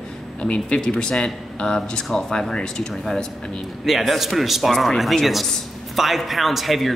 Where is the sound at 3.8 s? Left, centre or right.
Centre.